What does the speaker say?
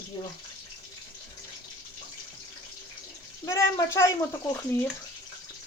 Діло. Беремо, мачаємо таку хліб.